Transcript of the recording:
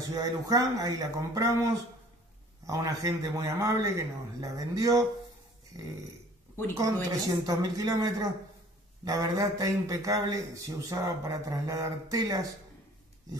Ciudad de Luján, ahí la compramos a una gente muy amable que nos la vendió con 300.000 kilómetros. La verdad está impecable, se usaba para trasladar telas y